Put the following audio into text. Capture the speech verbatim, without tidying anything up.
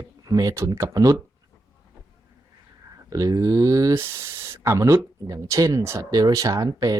เมถุนกับมนุษย์ หรือ อมนุษย์อย่างเช่น สัตว์เดรัจฉานเป็